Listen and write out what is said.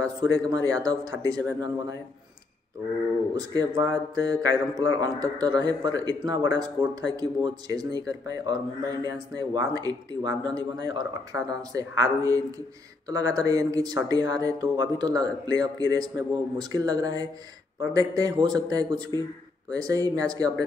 Surya Kumar Yadav 37 run बनाए। तो उसके बाद कायरन पोलार्ड अंत तक तो रहे, पर इतना बड़ा स्कोर था कि वो चेज नहीं कर पाए और मुंबई इंडियंस ने 181 रन ही बनाए और 18 रन से हार हुई है इनकी। तो लगातार ये इनकी छठी हार है। तो अभी तो प्ले ऑफ की रेस में वो मुश्किल लग रहा है, पर देखते हैं, हो सकता है कुछ भी। तो ऐसे ही मैच की अपडेट।